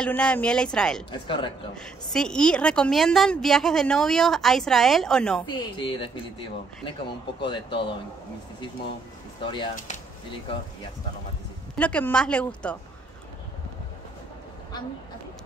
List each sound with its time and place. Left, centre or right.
0.0 s a woman's voice: centre
1.2 s speech: centre
1.8 s a woman's voice: centre
5.5 s speech: centre
7.3 s speech: centre
9.4 s speech: centre
11.8 s a woman's voice: centre